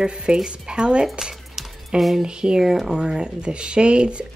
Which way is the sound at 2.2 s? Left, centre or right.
Right.